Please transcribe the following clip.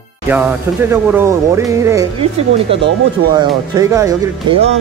야, 전체적으로 월요일에 일찍 오니까 너무 좋아요. 저희가 여기를 대형